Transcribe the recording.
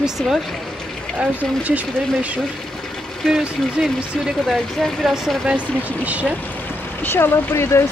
Çeşmesi var. Erzurum'un çeşmeleri meşhur. Görüyorsunuz değil mi? Suyu ne kadar güzel. Biraz sonra ben sizin için içeceğim. İnşallah buraya da.